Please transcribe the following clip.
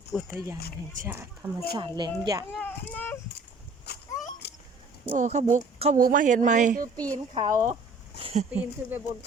อุทยานแห่งชาติธรรมชาติแหลมหยา โอ้เขาบุกมาเห็นไหม คือปีนเขา ปีนขึ้นไปบน